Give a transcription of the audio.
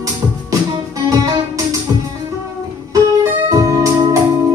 (no speech)